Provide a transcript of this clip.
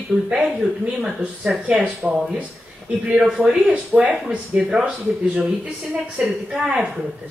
Του υπέργειου τμήματος της αρχαίας πόλης, οι πληροφορίες που έχουμε συγκεντρώσει για τη ζωή της είναι εξαιρετικά εύγλωττες.